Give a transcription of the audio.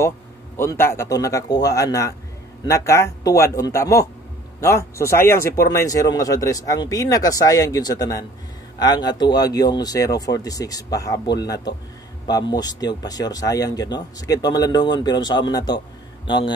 Unta katong nakakuha ana, nakatuwad unta mo, no? So sayang si 490 mga swertres. Ang pinakasayang gyud sa tanan ang atuag yung 046, pahabol na to, pamusti og pasyor, sayang gyud, no? Sakit pamalandungon, pero unsa man nato, no?